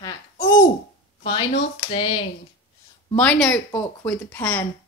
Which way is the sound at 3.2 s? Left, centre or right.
Centre.